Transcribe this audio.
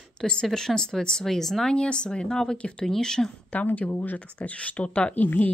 То есть совершенствовать свои знания, свои навыки в той нише, там, где вы уже, так сказать, что-то имеете.